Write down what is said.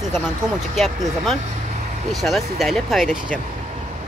Zaman, tomurcuk yaptığı zaman inşallah sizlerle paylaşacağım.